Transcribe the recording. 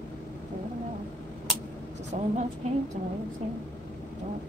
Forever now. So much paint I'm wasting. Don't.